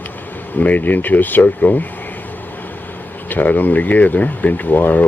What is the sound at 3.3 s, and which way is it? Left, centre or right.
Speech, left.